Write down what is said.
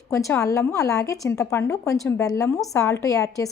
కొంచెం అల్లము, అలాగే చింతపండు, కొంచెం బెల్లము, సాల్ట్ యాడ్.